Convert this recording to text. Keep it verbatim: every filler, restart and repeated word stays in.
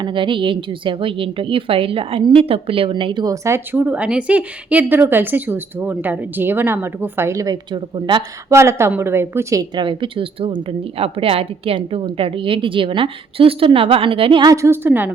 అనగానే ఏం చూసావో ఏంటో, ఈ ఫైల్లో అన్ని తప్పులే ఉన్నాయి, ఇదిగో ఒకసారి చూడు అనేసి ఇద్దరు కలిసి చూస్తూ ఉంటారు. జీవన మటుకు ఫైల్ వైపు చూడకుండా వాళ్ళ తమ్ముడు వైపు, చైత్ర వైపు చూస్తూ ఉంటుంది. అప్పుడే ఆదిత్య అంటూ ఉంటాడు, ఏంటి జీవన చూస్తున్నావా అనగానే ఆ చూస్తున్నాను.